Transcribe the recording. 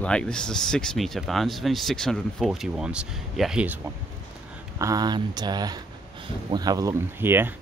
Like, this is a 6 meter van. There's only 640 ones. Yeah, here's one. And we'll have a look in here.